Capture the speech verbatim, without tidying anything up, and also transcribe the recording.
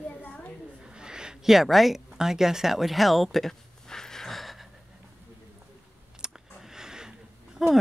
Yeah, right? I guess that would help if... All